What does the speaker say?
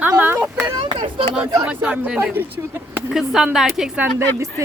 Ama Allah'ım salaklar mı? Kızsan da erkeksen de biz.